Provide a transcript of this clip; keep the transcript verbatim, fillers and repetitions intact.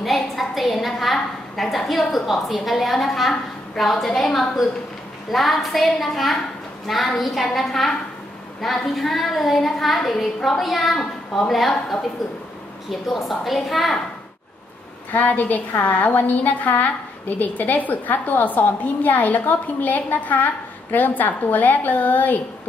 ได้ชัดเจนนะคะ หลังจากที่เราฝึกออกเสียงกันแล้วนะคะ เราจะได้มาฝึกลากเส้นนะคะ หน้านี้กันนะคะ หน้าที่ห้าเลยนะคะ เด็กๆพร้อมหรือยัง พร้อมแล้วเราไปฝึกเขียนตัวอักษรกันเลยค่ะ ค่ะเด็กๆค่ะวันนี้นะคะ เด็กๆจะได้ฝึกคัดตัวอักษรพิมพ์ใหญ่แล้วก็พิมพ์เล็กนะคะ เริ่มจากตัวแรกเลย